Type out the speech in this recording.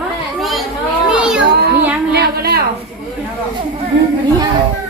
มีอยู่ มียัง แล้วก็แล้ว มียัง